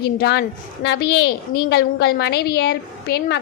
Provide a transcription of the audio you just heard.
நபியே, நீங்கள் உங்கள் மனைவியர், பெண்.